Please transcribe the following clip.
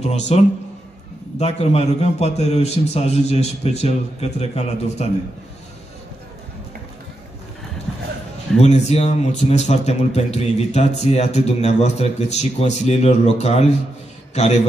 Tronson. Dacă îl mai rugăm, poate reușim să ajungem și pe cel către Calea Duftanei. Bună ziua, mulțumesc foarte mult pentru invitație, atât dumneavoastră cât și consilierilor locali care vă